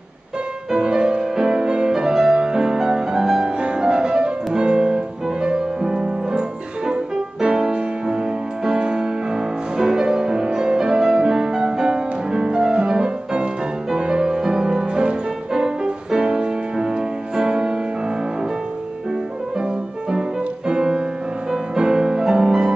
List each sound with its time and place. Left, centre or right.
0.7 s music: centre
19.6 s music: centre